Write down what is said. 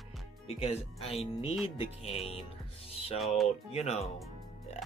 because I need the cane. So, you know,